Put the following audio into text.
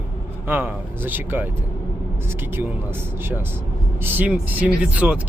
А, зачекайте. Скільки у нас? Зараз. 7%.